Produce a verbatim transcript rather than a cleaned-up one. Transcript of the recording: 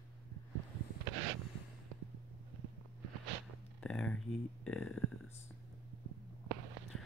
There he is.